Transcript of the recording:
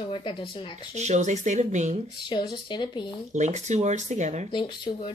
A word that does an action. Shows a state of being. Shows a state of being. Links two words together. Links two words.